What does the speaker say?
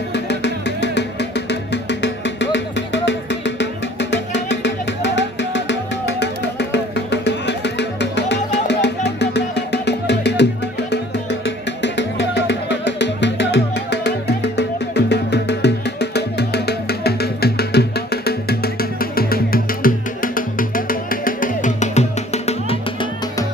(no speech)